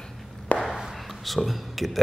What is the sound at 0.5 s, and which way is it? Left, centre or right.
Chop, left.